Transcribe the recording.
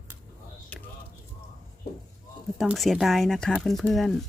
ไม่ต้องเสียดายนะคะเพื่อนๆ